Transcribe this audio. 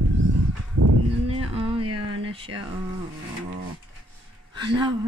Tingnan niyo, oh, yan na siya, oh. Ano?